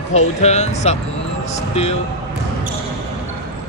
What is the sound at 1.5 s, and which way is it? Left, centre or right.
Music, centre.